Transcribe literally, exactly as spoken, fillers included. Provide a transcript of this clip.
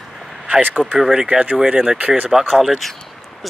High school people already graduated and they're curious about college. Let's